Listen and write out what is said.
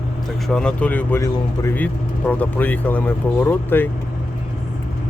Так що Анатолію Болілому привіт. Правда, проїхали ми поворот той.